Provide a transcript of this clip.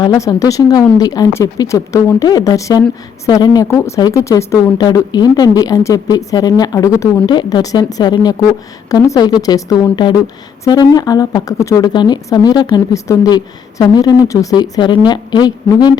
చాలా సంతోషంగా ఉంది అని చెప్పి చెప్తూ ఉంటే దర్శన్ శరణ్యకు సైగ చేస్తూ ఉంటాడు. ఏంటండి అని చెప్పి శరణ్య అడుగుతూ ఉంటే దర్శన్ శరణ్యకు కను సైగ చేస్తూ ఉంటాడు. శరణ్య అలా పక్కకు చూడగానే సమీర కనిపిస్తుంది. సమీరను చూసి శరణ్య, ఏయ్ నువ్వేంటి?